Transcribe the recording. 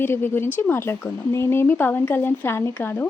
Review గురించి మాట్లాడుకుందాం. నేనేమి పవన్ కళ్యాణ్ ఫ్యాన్ని కాదు.